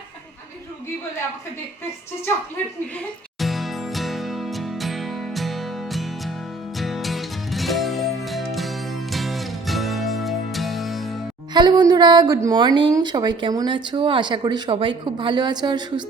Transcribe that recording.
আমি রুগী বলে আমাকে দেখতে এসেছে চকলেট নিয়ে। হ্যালো বন্ধুরা, গুড মর্নিং। সবাই কেমন আছো? আশা করি সবাই খুব ভালো আছো আর সুস্থ।